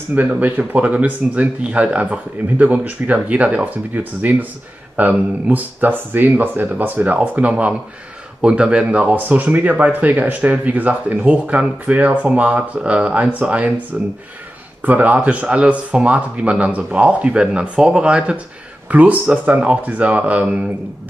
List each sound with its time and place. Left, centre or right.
0.1 s speech: right